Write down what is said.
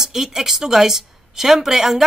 8x to guys. Syempre, ang